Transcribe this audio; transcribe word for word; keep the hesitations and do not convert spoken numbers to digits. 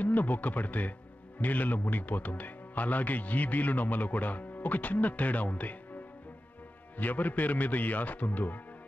చిన్న బొక్క పడితే నీళ్లలో మునిగిపోతుంది. అలాగే ఈ వీలునామాలో కూడా ఒక చిన్న తేడా ఉంది. ఎవరి పేరు మీద ఈ ఆస్తుందో.